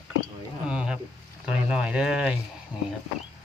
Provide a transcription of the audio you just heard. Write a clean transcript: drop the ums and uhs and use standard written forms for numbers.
ครับ ตัวน้อยๆเลยนี่ครับ